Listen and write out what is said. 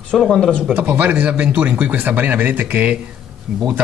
Solo quando era super Dopo varie disavventure in cui questa balena, vedete che butta